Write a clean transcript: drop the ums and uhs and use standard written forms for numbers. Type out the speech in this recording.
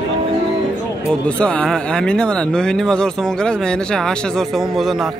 Xo'p, do'stlar, amina mana 9,5 hazor somon kiradi, mana yana 8,000 somon bozor narx.